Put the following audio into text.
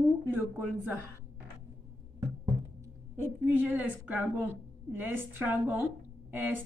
Ou le colza. Et puis j'ai l'estragon. L'estragon.